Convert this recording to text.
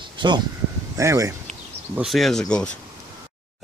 So, anyway, we'll see as it goes.